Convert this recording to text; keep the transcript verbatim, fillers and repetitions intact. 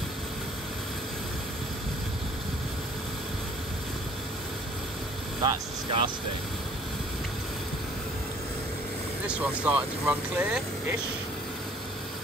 That's disgusting. This one's starting to run clear-ish.